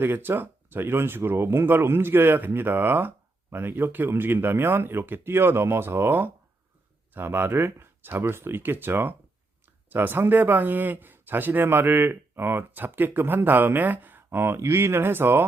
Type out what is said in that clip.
되겠죠? 자, 이런 식으로 뭔가를 움직여야 됩니다. 만약 이렇게 움직인다면 이렇게 뛰어넘어서 자, 말을 잡을 수도 있겠죠. 자, 상대방이 자신의 말을 잡게끔 한 다음에 유인을 해서.